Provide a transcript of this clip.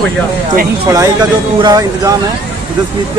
तो पढ़ाई का जो पूरा इंतजाम है जसमीत के।